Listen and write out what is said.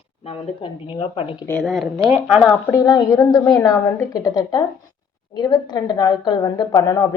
நான் வந்து கண்டினியூவாக பண்ணிக்கிட்டே தான் இருந்தேன். ஆனால் அப்படிலாம் இருந்துமே நான் வந்து கிட்டத்தட்ட 22 நாட்கள் வந்து பண்ணணும்.